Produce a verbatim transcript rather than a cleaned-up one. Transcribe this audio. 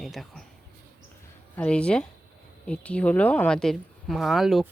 এই দেখো, আর এই যে এটি হলো আমাদের মা লক্ষ্মী।